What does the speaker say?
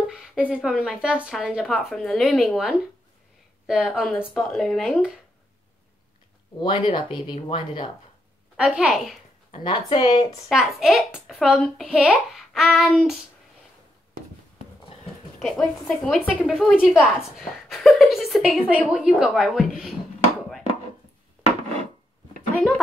This is probably my first challenge apart from the looming one, the on-the-spot looming. Wind it up, Evie, wind it up. Okay. And that's it. That's it from here. And okay, wait a second, before we do that. Just say what you got right, what you got right. Wait, not